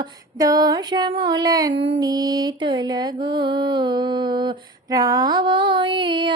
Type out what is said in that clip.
దోషములన్నీ తొలగు రావోయి.